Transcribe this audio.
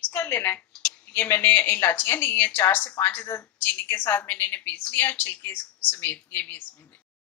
कर लेना है। ये मैंने इलायचियाँ ली हैं, 4 से 5 अदद चीनी के साथ मैंने इन्हें पीस लिया, छिलके समेत ये भी इसमें।